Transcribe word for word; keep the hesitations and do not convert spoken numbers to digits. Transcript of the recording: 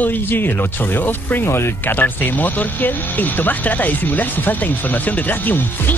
El ocho de Offspring o el catorce de Motorhead. El Tomás trata de disimular su falta de información detrás de un